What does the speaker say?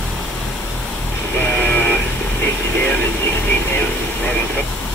50 down and 16 down, right on top.